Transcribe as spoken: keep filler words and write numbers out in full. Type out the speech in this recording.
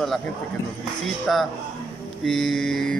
La gente que nos visita y.